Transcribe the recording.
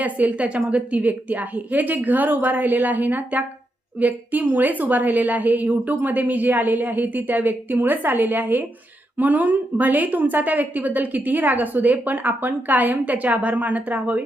असेल त्याच्यामागे ती व्यक्ती आहे. हे जे घर उभं राहिलेलं आहे ना, त्या व्यक्तीमुळेच उभं राहिलेलं आहे. यूट्यूबमध्ये मी जे आलेले आहे ती त्या व्यक्तीमुळेच आलेले आहे. म्हणून भलेही तुमचा त्या व्यक्तीबद्दल कितीही राग असू दे, पण आपण कायम त्याचे आभार मानत राहावे.